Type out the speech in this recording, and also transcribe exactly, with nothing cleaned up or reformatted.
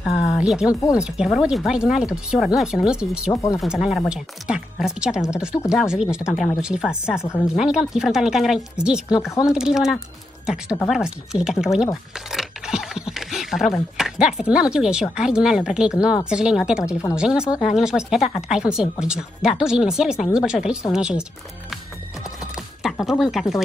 э, лет. И он полностью в первородье, в оригинале, тут все родное, все на месте и все полнофункционально рабочее. Так, распечатаем вот эту штуку. Да, уже видно, что там прямо идут шлейфа со слуховым динамиком и фронтальной камерой. Здесь кнопка Home интегрирована. Так, что, по-варварски? Или как никого и не было? Попробуем. Да, кстати, намутил я еще оригинальную проклейку, но, к сожалению, от этого телефона уже не, нашло, э, не нашлось. Это от iPhone семь Original. Да, тоже именно сервисное, небольшое количество у меня еще есть. Так, попробуем, как никого.